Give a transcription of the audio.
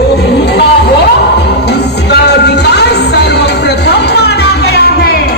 भूखा हो उसका अधिकार सर्वप्रथम माना गया है।